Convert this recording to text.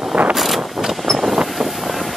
(no speech)